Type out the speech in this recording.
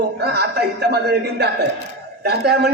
हा, आता इथं माझं लगीन जात आहे, जात आहे. म्हणजे.